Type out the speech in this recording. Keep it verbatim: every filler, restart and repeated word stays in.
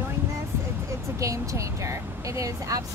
Doing this, it's, it's a game changer. It is absolutely.